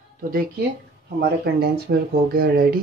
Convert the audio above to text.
तो देखिए हमारा कंडेंस मिल्क हो गया रेडी।